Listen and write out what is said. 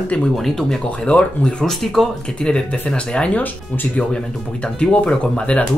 Muy bonito, muy acogedor, muy rústico, que tiene decenas de años, un sitio obviamente un poquito antiguo, pero con madera dura.